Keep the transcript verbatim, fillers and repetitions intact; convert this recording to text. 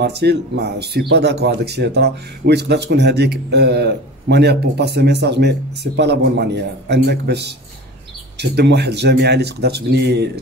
مارتيل، mais je suis pas d'accord هذاك الشيء اللي طرا. Oui، تقدر تكون هذيك manière pour passer message، mais c'est pas la bonne manière انك باش تهدم واحد الجامعة اللي تقدر تبني.